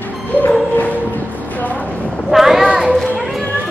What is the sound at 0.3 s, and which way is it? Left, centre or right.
Music, right.